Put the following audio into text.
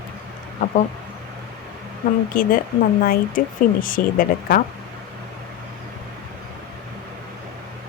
അപ്പം നമുക്കിത് നന്നായിട്ട് ഫിനിഷ് ചെയ്തെടുക്കാം.